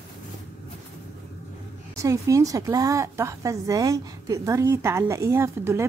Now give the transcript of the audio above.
شايفين شكلها تحفة إزاي، تقدري تعلقيها في الدولاب.